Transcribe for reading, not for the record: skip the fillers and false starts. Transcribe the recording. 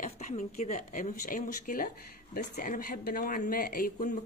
افتح من كده مفيش اي مشكلة، بس أنا بحب نوعا ما يكون.